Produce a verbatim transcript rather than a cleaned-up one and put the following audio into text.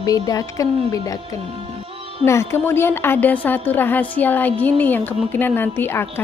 Bedaken, bedaken. Nah, kemudian ada satu rahasia lagi nih yang kemungkinan nanti akan